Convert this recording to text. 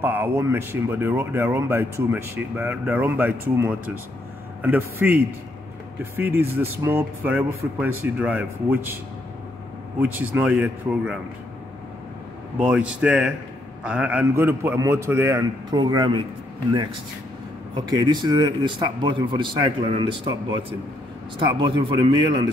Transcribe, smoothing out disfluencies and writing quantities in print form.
Are one machine, but they are run by two machines. They are run by two motors. And the feed is the small variable frequency drive, which is not yet programmed, but it's there. I'm going to put a motor there and program it next. Okay, this is the start button for the cyclone and the stop button. Start button for the mill and the